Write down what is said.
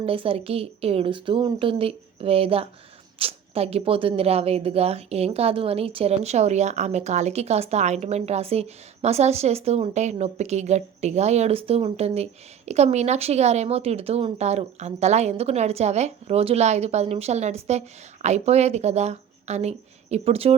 ఉండేసరికి ఏడుస్తూ ఉంటుంది వేద. తగ్గిపోతుందిరా వేదుగా, ఏం కాదు అని చరణ్ శౌర్య ఆమె కాలికి కాస్త ఆయింట్మెంట్ రాసి మసాజ్ చేస్తూ ఉంటే నొప్పికి గట్టిగా ఏడుస్తూ ఉంటుంది. ఇక మీనాక్షి గారేమో తిడుతూ ఉంటారు, అంతలా ఎందుకు నడిచావే, రోజులా 5-10 నిమిషాలు నడిస్తే అయిపోయేది కదా అని. ఇప్పుడు చూడు.